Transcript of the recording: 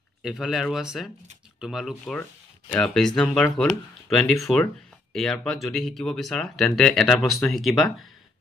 এইফালে আৰু আছে তোমালোকৰ পেজ নাম্বাৰ হ'ল 24। ইয়াৰ পৰা যদি শিকিব বিচাৰা তেন্তে এটা প্ৰশ্ন শিকিবা।